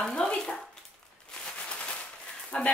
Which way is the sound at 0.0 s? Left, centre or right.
Centre.